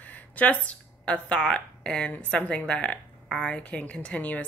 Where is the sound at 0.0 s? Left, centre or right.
Left.